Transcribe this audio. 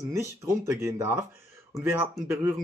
Nicht drunter gehen darf. Und wir hatten Berührung.